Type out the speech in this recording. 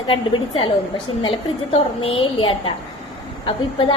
കണ്ടുപിടിച്ചാലോ. പക്ഷെ ഇന്നലെ ഫ്രിഡ്ജ് തുറന്നേ ഇല്ല കേട്ടാ. അപ്പൊ ഇപ്പൊ.